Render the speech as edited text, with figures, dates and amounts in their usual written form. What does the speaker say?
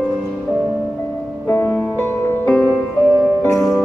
(no speech)